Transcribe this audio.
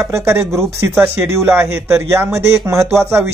प्रकारे ग्रुप सीचा शेड्यूल आहे. तर यामध्ये एक महत्त्वाचा